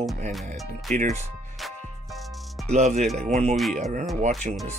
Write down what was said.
And in theaters. Loved it. Like one movie I remember watching was